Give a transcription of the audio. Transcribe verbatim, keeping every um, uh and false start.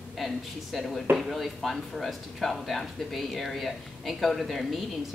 And she said it would be really fun for us to travel down to the Bay Area and go to their meetings.